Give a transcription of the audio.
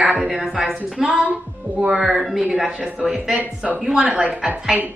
Got it in a size too small, or maybe that's just the way it fits. So if you want it like a tight